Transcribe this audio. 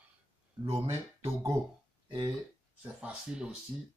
Lomé, Togo. Et c'est facile aussi.